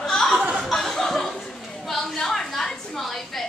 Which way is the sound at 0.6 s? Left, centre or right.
Centre.